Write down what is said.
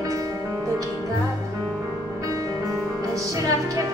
Looking up, I should have kept.